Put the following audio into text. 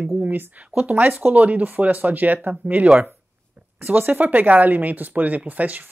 Legumes. Quanto mais colorido for a sua dieta, melhor. Se você for pegar alimentos, por exemplo, fast